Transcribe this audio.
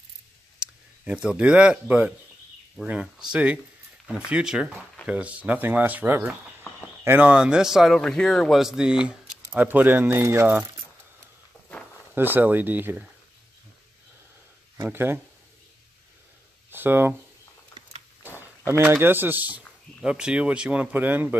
If they'll do that, but we're going to see in the future, because nothing lasts forever. And on this side over here was the, I put in the this LED here. Okay. So, I mean, I guess it's up to you what you want to put in, but.